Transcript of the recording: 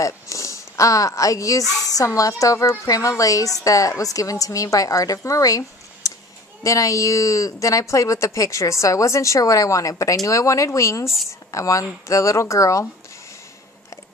But I used some leftover Prima lace that was given to me by Art of Marie. Then I played with the pictures, so I wasn't sure what I wanted, but I knew I wanted wings. I wanted the little girl.